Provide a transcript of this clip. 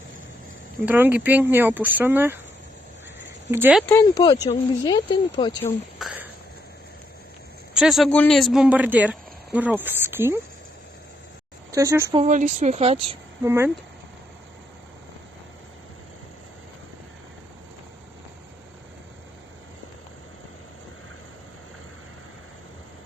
Drogi pięknie opuszczone. Gdzie ten pociąg? Gdzie ten pociąg? Przez ogólnie jest bombardierowski. To jest już powoli słychać. Moment.